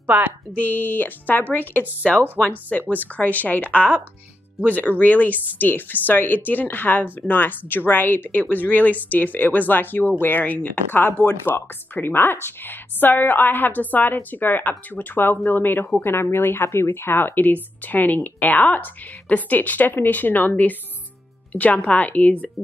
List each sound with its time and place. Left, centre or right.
0.0 s a woman's voice: right
0.5 s speech: left